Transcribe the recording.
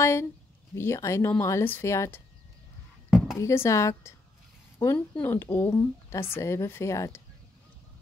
Wie ein normales Pferd. Wie gesagt, unten und oben dasselbe Pferd.